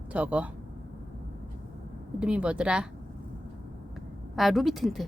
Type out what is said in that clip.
저거 이름이 뭐더라? 아, 루비틴트.